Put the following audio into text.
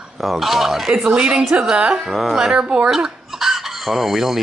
Oh, God. It's leading to the letterboard. Hold on, we don't need.